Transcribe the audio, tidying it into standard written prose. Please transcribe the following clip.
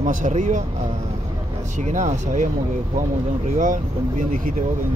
Más arriba, así que nada, sabíamos que jugábamos contra un rival, como bien dijiste vos, que